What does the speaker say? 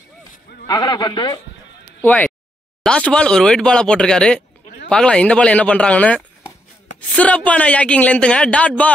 அகல பந்து. White. Last ball ஒரு ஒயிட் பாலா போட்டிருக்காரு. பார்க்கலாம் இந்த பால் என்ன பண்றாங்கன்னு. சிறப்பான யாக்கிங் லென்த்துங்க. Dot ball.